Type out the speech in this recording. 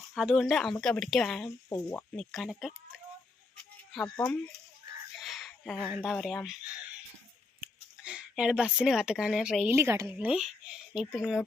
അതുകൊണ്ട് നമുക്ക് എവിടേക്ക് വേണം പോവാം നിൽക്കാനൊക്കെ. അപ്പം എന്താ പറയുക, ഞങ്ങൾ ബസ്സിന് കാത്തിക്കാൻ റെയിൽ കടന്ന് ഇപ്പം ഇങ്ങോട്ട്.